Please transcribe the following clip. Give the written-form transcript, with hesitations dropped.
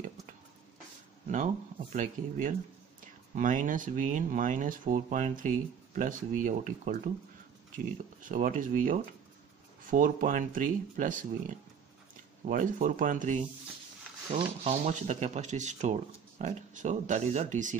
Out. Now apply KVL, minus V in minus 4.3 plus V out equal to 0. So what is V out? 4.3 plus V in. What is 4.3? So how much the capacitor is stored, right? So that is a DC.